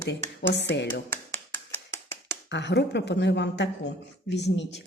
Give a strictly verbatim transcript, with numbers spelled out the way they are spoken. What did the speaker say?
Оселю. А гру пропоную вам таку. Візьміть.